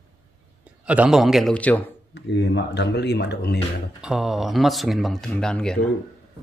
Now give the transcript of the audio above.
A dang bang gen lo cio. I mah dang bel i mah dok ni le. Oh, mat sungin bang tung dan gen. Tu.